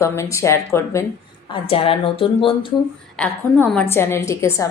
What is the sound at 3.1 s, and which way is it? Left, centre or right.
A woman's voice, centre.